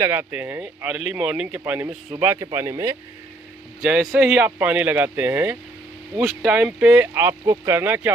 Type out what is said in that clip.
लगाते हैं early morning के पानी में, सुबह के पानी में जैसे ही आप पानी लगाते हैं उस टाइम पे आपको करना क्या।